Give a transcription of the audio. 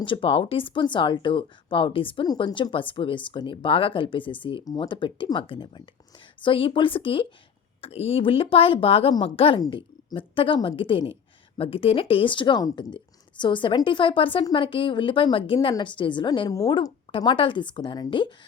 కొంచెం పావు tea spoon salt, పావు టీ స్పూన్ కొంచెం పసుపు వేసుకొని బాగా కలిపేసేసి మూత పెట్టి మగ్గనివ్వండి. సో ఈ పులుసుకి ఈ ఉల్లిపాయలు బాగా మగ్గాలండి. మెత్తగా మగ్గితేనే టేస్ట్గా ఉంటుంది. సో 75% మనకి ఉల్లిపాయ మగ్గింది అన్న స్టేజ్లో నేను 3 టమాటాలు తీసుకున్నానండి.